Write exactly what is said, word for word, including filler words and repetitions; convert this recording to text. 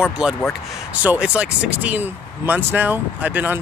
Blood work. So it's like sixteen months now I've been on.